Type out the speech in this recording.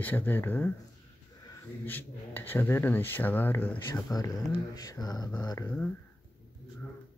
샤베르, 샤베르는 샤바르, 샤바르, 샤바르.